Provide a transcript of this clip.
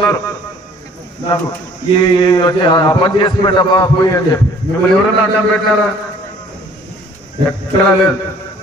నాకు ఈ ఆ పని చేసి పెట్టబ్బా పోయి అని చెప్పి మిమ్మల్ని ఎవరన్నా అడ్డం పెట్టినారా? ఎక్కడా లేదు.